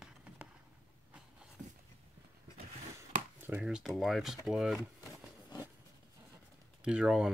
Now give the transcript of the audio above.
So here's the Lifesblood. These are all on